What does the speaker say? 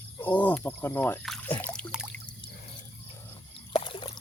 โอ้ ปลาค่อน้อย